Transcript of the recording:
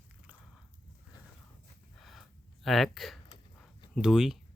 1, 2।